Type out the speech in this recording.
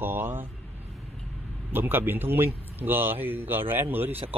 Có bấm cảm biến thông minh, G hay GRS mới thì sẽ có.